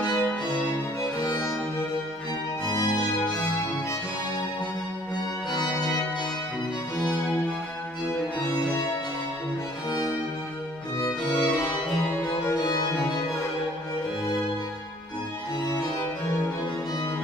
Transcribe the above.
(no speech)